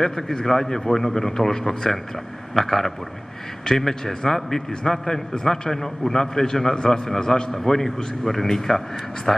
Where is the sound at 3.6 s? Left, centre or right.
Centre.